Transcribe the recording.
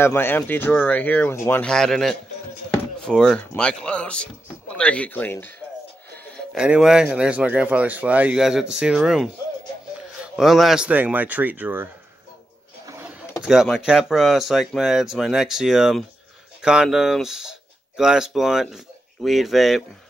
I have my empty drawer right here with one hat in it for my clothes when they get cleaned. Anyway, and there's my grandfather's flag. You guys get to see the room. One last thing, my treat drawer. It's got my Keppra, psych meds, my Nexium, condoms, glass blunt, weed vape.